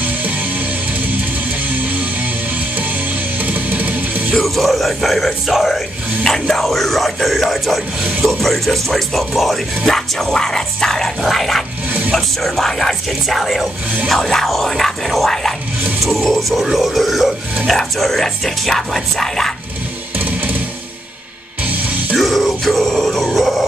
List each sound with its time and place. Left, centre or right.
1.7 s music: right
3.4 s music: right
4.3 s speech: centre
20.2 s music: right
22.1 s a sound: centre